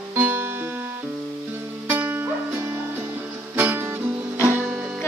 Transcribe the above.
And the